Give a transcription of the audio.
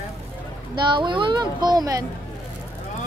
No, we live in Pullman.